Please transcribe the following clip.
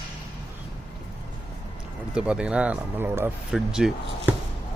அடுத்து பார்த்தீங்கன்னா நம்மளோட ஃப்ரிட்ஜு.